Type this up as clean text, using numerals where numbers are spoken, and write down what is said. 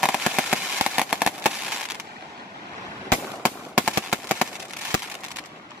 (no speech)